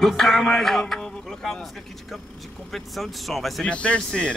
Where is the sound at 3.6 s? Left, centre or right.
Centre.